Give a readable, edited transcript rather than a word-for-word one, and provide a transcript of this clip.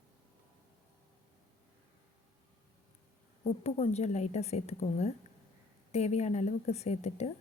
உப்பு கொஞ்சம் லைட்டாக சேர்த்துக்கோங்க. தேவையான அளவுக்கு சேர்த்துட்டு.